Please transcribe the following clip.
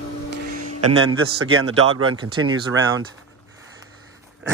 And then this, again, the dog run continues around.